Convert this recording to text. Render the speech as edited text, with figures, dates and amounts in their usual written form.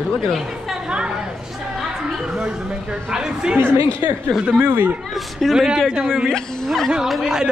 Look at him. Said hi. She said, not to me. No, he's the main character. I didn't see He's the main character of the movie. He's the main character of the movie. I